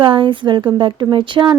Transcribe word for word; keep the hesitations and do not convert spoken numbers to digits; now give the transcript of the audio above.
Guys, welcome back to my channel.